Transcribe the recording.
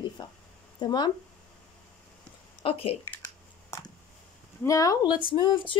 تمام؟ Okay. Now let's move to.